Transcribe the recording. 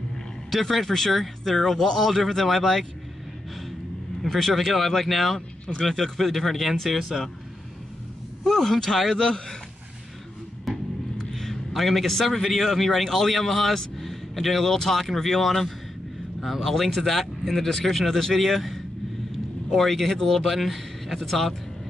Different for sure. They're all different than my bike. I'm pretty sure if I get on my bike now, it's gonna feel completely different again too, so. Whew, I'm tired though. I'm gonna make a separate video of me riding all the Yamahas and doing a little talk and review on them. I'll link to that in the description of this video, or you can hit the little button at the top.